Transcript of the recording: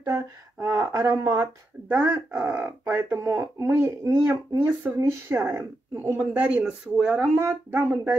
Аромат, да, поэтому мы не совмещаем. У мандарина свой аромат, да, мандарин.